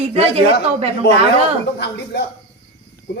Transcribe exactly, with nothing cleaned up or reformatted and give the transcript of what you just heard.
ลิฟต์เด้ออย่าเฮ็ดโตแบบน้องดาวเด้อ คุณต้องทำลิฟต์แล้ว คุณ